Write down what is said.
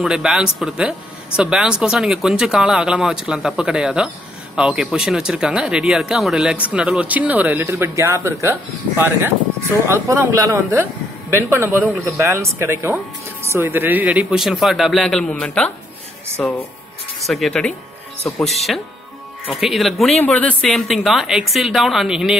உங்களுடைய பேலன்ஸ் பொறுத்து. So balance கோசரம் நீங்கள் கொஞ்சம் காலம் அகலமாக வச்சுக்கலாம், தப்பு கிடையாது. ஓகே, பொசிஷன் வச்சிருக்காங்க, ரெடியாக இருக்கு. அவங்களோட லெக்ஸ்க்கு நடுவில் ஒரு சின்ன ஒரு little bit gap இருக்கு பாருங்க. ஸோ அப்போதான் உங்களால் வந்து பெண்ட் பண்ணும்போது உங்களுக்கு பேலன்ஸ் கிடைக்கும். ஸோ இது ready position for double ankle மூவ்மெண்ட்டா. So get ready. So position okay. இதில் குனியும் பொழுது சேம் திங் தான், exhale down and inhale.